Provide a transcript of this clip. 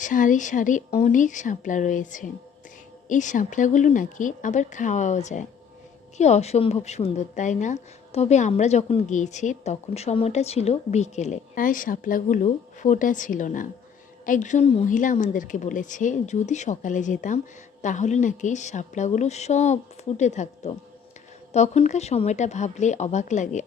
সারি সারি অনেক শাপলা রয়েছে। এই শাপলাগুলো নাকি আবার খাওয়াও যায়। কি অসম্ভব সুন্দর, তাই না? তবে আমরা যখন গিয়েছি তখন সময়টা ছিল বিকেলে, তাই শাপলাগুলো ফোটা ছিল না। একজন মহিলা আমাদেরকে বলেছে যদি সকালে যেতাম তাহলে নাকি শাপলাগুলো সব ফুটে থাকতো। তখনকার সময়টা ভাবলে অবাক লাগে।